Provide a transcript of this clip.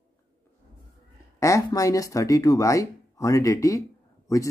F minus 32 by 180, which is